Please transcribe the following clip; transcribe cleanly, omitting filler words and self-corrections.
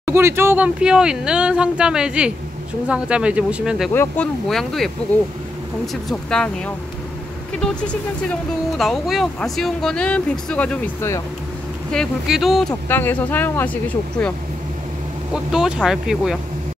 얼굴이 조금 피어있는 상자매지, 중상자매지 보시면 되고요. 꽃 모양도 예쁘고 덩치도 적당해요. 키도 70cm 정도 나오고요. 아쉬운 거는 백수가 좀 있어요. 대 굵기도 적당해서 사용하시기 좋고요. 꽃도 잘 피고요.